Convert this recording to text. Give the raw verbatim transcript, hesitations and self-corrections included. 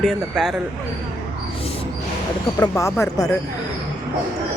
அப்படியே அந்த பேரல், அதுக்கப்புறம் பாபா இருப்பார்.